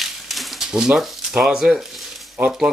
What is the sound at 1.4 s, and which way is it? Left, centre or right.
Speech, centre.